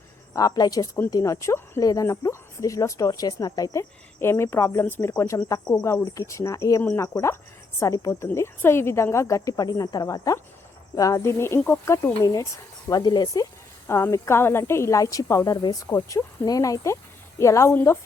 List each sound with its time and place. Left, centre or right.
0.3 s speech: left
1.1 s a woman's voice: left
1.8 s speech: left
3.8 s a woman's voice: left
6.1 s a woman's voice: left
12.2 s speech: left
13.8 s a woman's voice: left
16.0 s a woman's voice: left
17.7 s a woman's voice: left